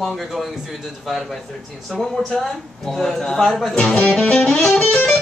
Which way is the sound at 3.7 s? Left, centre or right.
Centre.